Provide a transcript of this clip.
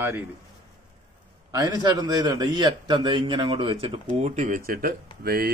ആ രീതി. അതിനുശേഷം എന്ത് ചെയ്തുണ്ട്, ഈ അറ്റം ദേ ഇങ്ങനെ അങ്ങോട്ട് വെച്ചിട്ട് കൂട്ടി വെച്ചിട്ട് ദേ.